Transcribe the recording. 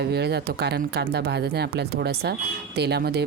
वेळ जातो, कारण कांदा भाजत नाही आपल्याला थोडासा तेलामध्ये.